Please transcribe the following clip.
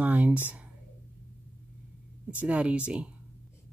Lines. It's that easy.